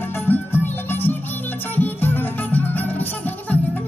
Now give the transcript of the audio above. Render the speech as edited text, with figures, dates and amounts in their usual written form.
কৈলাসে ফিরে চলে। বিষাদের বরণ।